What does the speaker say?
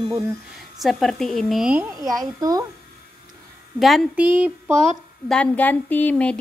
Seperti ini, yaitu ganti pot dan ganti media.